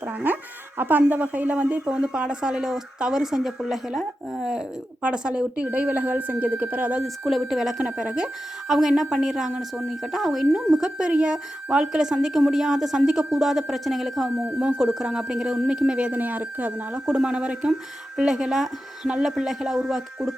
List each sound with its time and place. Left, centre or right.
0.0 s a sound: right
0.8 s speech: right; by 4.6 s centre
5.0 s speech: centre
7.0 s speech: centre
7.9 s speech: centre
16.1 s speech: right; by 20.3 s centre